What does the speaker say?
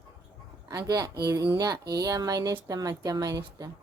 അനക്ക് ഇന്ന ഈ അമ്മായിനെ ഇഷ്ടം, മറ്റേ അമ്മായിനെ ഇഷ്ടം?